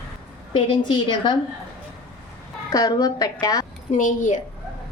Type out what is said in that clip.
പെരുംജീരകം, കറുവപ്പട്ട, നെയ്യ്.